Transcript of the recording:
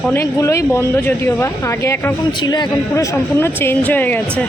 অনেকগুলোই বন্ধ যদিও বা, আগে একরকম ছিল, এখন পুরো সম্পূর্ণ চেঞ্জ হয়ে গেছে।